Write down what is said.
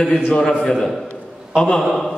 Bir coğrafyada. Ama